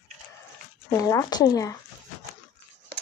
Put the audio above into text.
Lucky.